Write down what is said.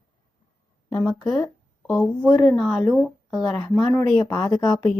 நமக்கு ஒவ்வொரு நாளும் அல்லாஹ் ரஹ்மானுடைய பாதுகாப்பு.